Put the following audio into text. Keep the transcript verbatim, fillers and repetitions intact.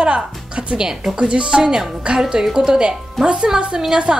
から活源ろくじゅっしゅうねんを迎えるということで、ますます皆さん。